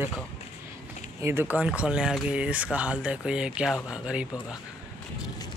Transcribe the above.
देखो ये दुकान खोलने आ गई, इसका हाल देखो, ये क्या होगा गरीबों का।